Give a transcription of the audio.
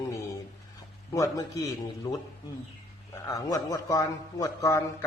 นี่ งวดเมื่อกี้นี่หลุด งวดก่อน งวดก่อน